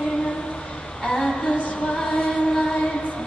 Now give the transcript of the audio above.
At the twilight.